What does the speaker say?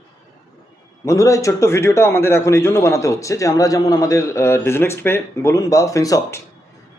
বন্ধুরা, এই ছোট্ট ভিডিওটা আমাদের এখন এই জন্য বানাতে হচ্ছে যে আমরা যেমন আমাদের ডিজিনেক্সট পে বলুন বা ফিনসফট।